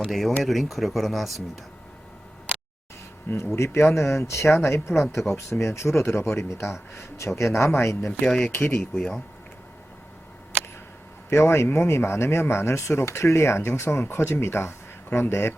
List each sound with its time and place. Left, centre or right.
0.0 s speech: centre
3.3 s speech: left
8.2 s speech: centre
8.5 s speech: left
11.3 s speech: left